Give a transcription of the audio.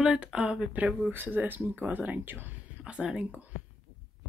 A vypravuju se za Jasmínkou a za Renčou a za Elinkou.